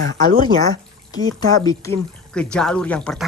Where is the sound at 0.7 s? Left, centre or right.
Centre.